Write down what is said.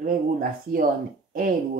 Regulación, héroe.